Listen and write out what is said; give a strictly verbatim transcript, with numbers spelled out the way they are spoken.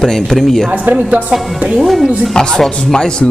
Premia. Mas pra mim, tem umas fotos bem inusitadas. As fotos mais